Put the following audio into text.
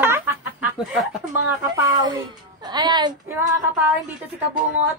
Mga kapawi. Ayan. Yung mga kapawi dito si Kabungot.